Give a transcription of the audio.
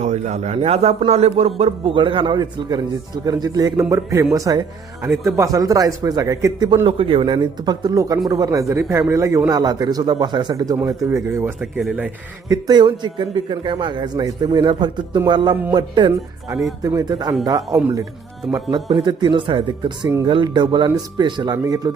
आलो आणि आज आपण आलोय बरोबर बुगड खानावर इचलकरंजी. इचलकरंजीतले एक नंबर फेमस आहे आणि इथं बसायला तर राईस पाहिजे जागा आहे. किती पण लोक घेऊन आणि इथं फक्त लोकांबरोबर नाही, जरी फॅमिलीला घेऊन आला तरी सुद्धा बसायसाठी तुम्हाला इथं वेगळी व्यवस्था केलेली आहे. इथं येऊन चिकन बिकन काय मागायचं नाही, इथं मिळणार फक्त तुम्हाला मटन आणि इथं मिळतात अंडा ऑमलेट. तर मटणात पण इथं तीनच आहेत, एक तर सिंगल, डबल आणि स्पेशल. आम्ही घेतलो.